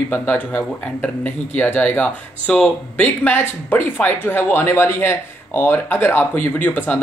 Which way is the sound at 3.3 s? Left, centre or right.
Left.